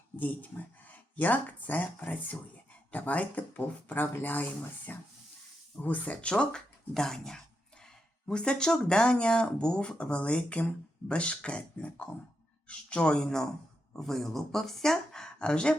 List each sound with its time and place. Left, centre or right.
0.2 s speech: left
5.8 s speech: left
6.3 s speech: centre